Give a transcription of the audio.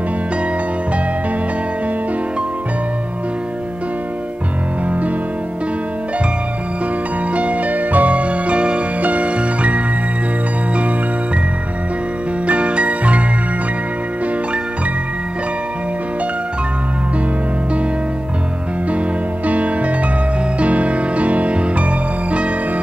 (no speech)